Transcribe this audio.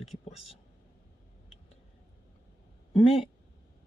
Ki pòs. Men.